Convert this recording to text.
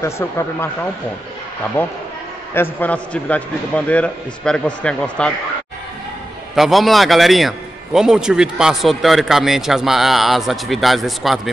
Até seu campo e marcar um ponto, tá bom? Essa foi a nossa atividade Pica Bandeira. Espero que você tenha gostado. Então vamos lá, galerinha. Como o tio Vitor passou teoricamente as atividades desse quarto.